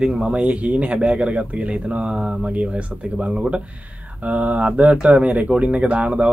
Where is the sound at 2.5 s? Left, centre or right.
Right.